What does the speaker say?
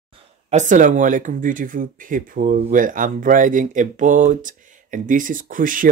Assalamu alaikum, beautiful people. Well, I'm riding a boat and this is Kushia.